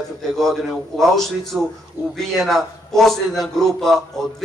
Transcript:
Godine u Auschwitzu ubijena posljednja grupa od